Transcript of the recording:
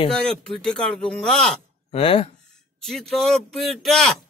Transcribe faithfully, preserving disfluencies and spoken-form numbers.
तेरे पीठ कर दूंगा। हैं? चित्तौड़ पीठ।